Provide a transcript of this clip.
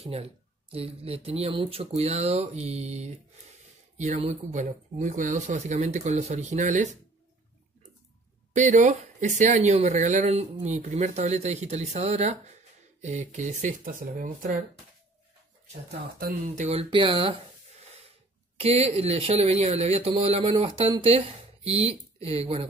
Le tenía mucho cuidado y era muy, bueno, muy cuidadoso básicamente con los originales. Pero ese año me regalaron mi primer tableta digitalizadora, que es esta, se las voy a mostrar. Ya está bastante golpeada. Que ya le había tomado la mano bastante y bueno,